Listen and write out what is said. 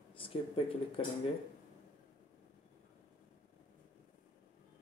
Skip पे click करेंगे।